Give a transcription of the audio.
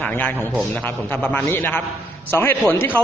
หารงานของผมนะครับ ผมทำประมาณนี้นะครับสองเหตุผลที่เขา